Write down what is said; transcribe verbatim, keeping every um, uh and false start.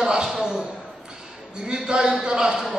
राष्ट्र हो, विविधतायुक्त राष्ट्र।